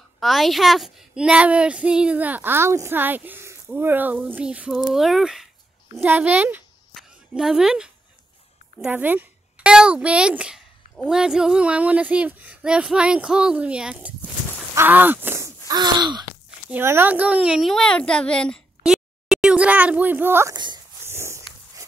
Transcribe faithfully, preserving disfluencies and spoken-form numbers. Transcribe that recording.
I have never seen the outside world before. Devin? Devin? Devin? Hello, big. Let's go home. I want to see if they're flying cold yet. Ah! Oh, you're not going anywhere, Devin. You, you bad boy box.